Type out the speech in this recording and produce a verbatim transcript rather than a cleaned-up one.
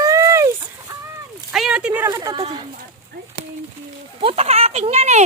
Guys! Ayun, tinirang kita to. Ay, thank you. Puta ka akin yan eh.